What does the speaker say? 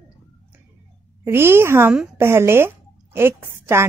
री हम पहले एक स्टैंड।